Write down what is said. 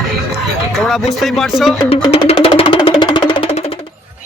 তোমরা বুঝতেই পারছো।